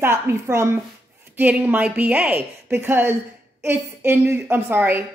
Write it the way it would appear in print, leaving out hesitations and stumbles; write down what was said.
Stop me from getting my BA because it's in New, I'm sorry.